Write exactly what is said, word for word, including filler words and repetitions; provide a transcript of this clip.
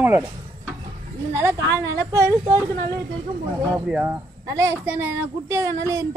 விளையாடு. இது நல்லா கால் நல்லா பெருசா இருக்கு, நல்லா இது வரைக்கும் போகுது. அப்படியா? நல்லா எக்ஸ்டெண்ட் நான் குட்டியாக நல்லா.